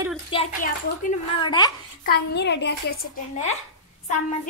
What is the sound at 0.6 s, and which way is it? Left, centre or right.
Speech, left.